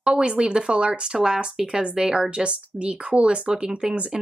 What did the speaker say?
Always leave the full arts to last because they are just the coolest looking things in